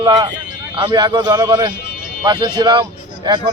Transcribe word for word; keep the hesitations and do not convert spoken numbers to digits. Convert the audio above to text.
আমি আগে জনগণের পাশে ছিলাম, এখন।